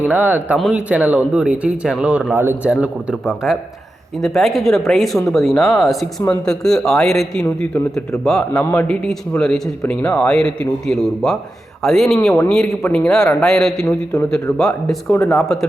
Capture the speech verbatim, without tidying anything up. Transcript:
பார்த்தீங்கன்னா தமிழ் சேனலில் வந்து ஒரு ஹெச்டி சேனலில் ஒரு நாலஞ்சு சேனல் கொடுத்துருப்பாங்க. இந்த பேக்கேஜோட ப்ரைஸ் வந்து பார்த்தீங்கன்னா சிக்ஸ் மந்த்துக்கு ஆயிரத்தி நூற்றி தொண்ணூத்தெட்டு ரூபா. நம்ம டிடிஹெச் இன்ஃபோவில் ரீசார்ஜ் பண்ணிங்கன்னா ஆயிரத்தி நூற்றி எழுபது ரூபா. அதே நீங்கள் ஒன் இயருக்கு பண்ணிங்கன்னா ரெண்டாயிரத்தி நூற்றி தொண்ணூத்தெட்டு ரூபா. டிஸ்கவுண்ட் நாற்பத்தெட்டு.